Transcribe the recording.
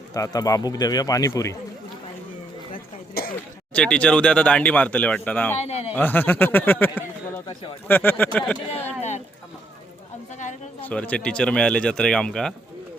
तर आता बाबूक देऊया पाणीपुरी. टीचर उद्या आता दांडी मारतले वाटतं ना. स्वरचे टीचर मिळाले जत्रेक आमका.